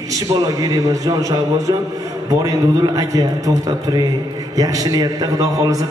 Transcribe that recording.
Hech balo kerak emas, jon Shahbozjon, boring dedilar, aka, to'xtab turing. Yaxshi niyatda, Xudo xohlasa.